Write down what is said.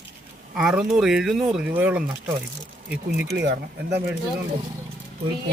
600-700 രൂപയോളം നഷ്ടമായി ഇപ്പോൾ ഈ കുഞ്ഞിക്കിളി കാരണം. എന്താ മേടിച്ചതുകൊണ്ട് ഒരു.